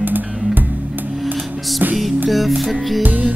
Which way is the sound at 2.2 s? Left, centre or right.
Centre.